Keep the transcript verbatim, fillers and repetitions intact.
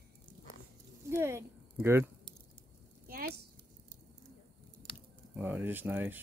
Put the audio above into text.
Good. Good? Yes. Wow, this is nice.